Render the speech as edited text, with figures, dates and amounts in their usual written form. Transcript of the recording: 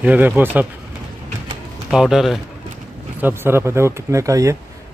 ये देखो सब पाउडर है, सब सरफ है। देखो कितने का ये।